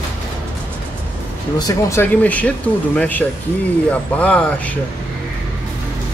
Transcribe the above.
E você consegue mexer tudo, mexe aqui, abaixa.